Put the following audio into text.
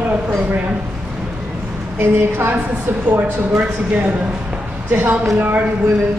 Program and their constant support to work together to help minority women.